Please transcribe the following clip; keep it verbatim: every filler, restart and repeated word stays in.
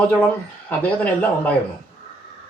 സംബന്ധിച്ചോളം അദ്ദേഹത്തിനെല്ലാം ഉണ്ടായിരുന്നു.